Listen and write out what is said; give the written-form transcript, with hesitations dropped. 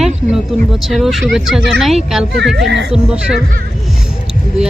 নতুন বছরও শুভেচ্ছা জানাই। কালকে থেকে নতুন বছর।